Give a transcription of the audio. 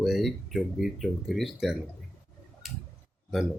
8243493। ধন্যবাদ।